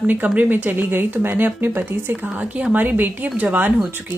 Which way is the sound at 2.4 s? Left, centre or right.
Centre.